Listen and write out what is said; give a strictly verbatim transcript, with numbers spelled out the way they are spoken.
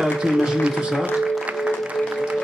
Qui a imaginé tout ça.